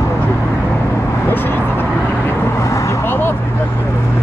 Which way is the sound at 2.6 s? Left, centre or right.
Left.